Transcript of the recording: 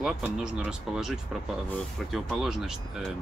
Клапан нужно расположить в противоположной